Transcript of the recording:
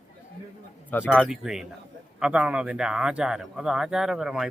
സാധിക്കുകയില്ല. അതാണ് അതിന്റെ ആചാരം. അത് ആചാരപരമായി.